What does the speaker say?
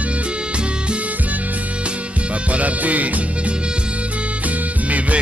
Va para ti, mi.